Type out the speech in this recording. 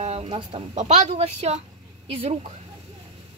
У нас там попадало все из рук.